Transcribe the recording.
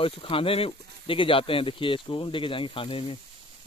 और इसको खांधे में लेके जाते हैं। देखिए इसको लेके जाएंगे खांधे में।